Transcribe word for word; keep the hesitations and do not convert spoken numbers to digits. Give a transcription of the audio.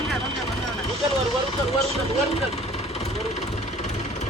उचल वर, वर उचल, वर उचल, वर उचल, वर उचल.